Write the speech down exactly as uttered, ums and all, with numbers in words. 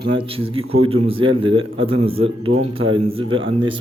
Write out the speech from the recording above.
Çizgi koyduğumuz yerlere adınızı, doğum tarihinizi ve anne isminizi